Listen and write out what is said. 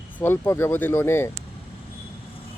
స్వల్ప వ్యవధిలోనే.